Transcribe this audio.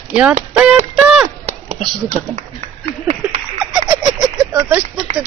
やったやった。私取っちゃった。私取っちゃった。